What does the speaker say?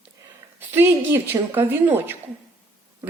Стоїть дівчинка в віночку.